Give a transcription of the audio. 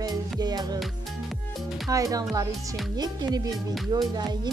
Ve Özge Yağız. Hayranları için yepyeni bir videoyla.